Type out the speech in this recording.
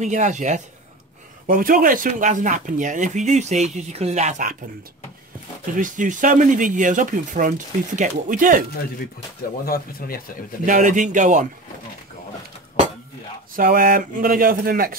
Think it has yet. Well, we talk about something that hasn't happened yet, and if you do see it, it's just because it has happened. Because we do so many videos up in front, we forget what we do. No, did we put the ones I put on yesterday? No, they didn't go on. Oh god. Oh, you do that. So I'm going to go for the next.